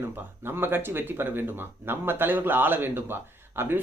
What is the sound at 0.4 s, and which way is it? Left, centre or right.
Speech, right.